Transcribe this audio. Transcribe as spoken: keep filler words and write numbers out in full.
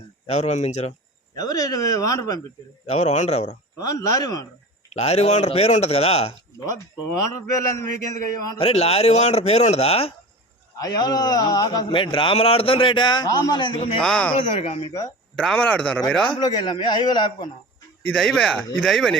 ఎవరు పంపించారు? ఎవరు ఓనర్ పంపించారు. ఎవరు ఓనర్? ఎవరు? Owner, lorry owner. Lorry owner పేరు ఉంటది కదా. ఓనర్ పేర్లు ఎందుకు మీకు? ఎందుకు అయ్యి ఓనర్? అరే, లారీ ఓనర్ పేరు ఉండదా? ఆ ఎవరు ఆకాశం? మేము డ్రామాలు ఆడుతాం రేటా? డ్రామాలు ఎందుకు? మేము ఆ. ర్యాంపులో దొరికాం మీకు. డ్రామాలు ఆడుతున్నారు మీరు. ర్యాంపులోకి వెళ్ళాం, మేము హైవేలో ఆపుకున్నాం. ఇది అయిపోయా? ఇది అయిపోయా.